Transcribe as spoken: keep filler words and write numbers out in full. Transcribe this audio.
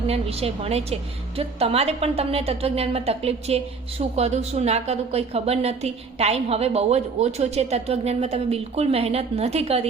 વિષય ભણે છે. જો તમારે પણ તમને તત્વજ્ઞાનમાં તકલીફ છે, શું કરું, શું ના કરું, કંઈ ખબર નથી, ટાઈમ હવે બહુ જ ઓછો છે, તત્વજ્ઞાનમાં તમે બિલકુલ મહેનત નથી કરી.